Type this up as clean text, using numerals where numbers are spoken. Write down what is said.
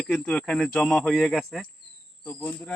কিন্তু এখানে জমা হয়ে গেছে। তো বন্ধুরা।